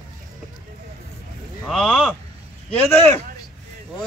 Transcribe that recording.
हाँ ये दे।